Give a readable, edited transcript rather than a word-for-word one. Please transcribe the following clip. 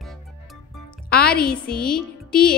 RECTANGLE।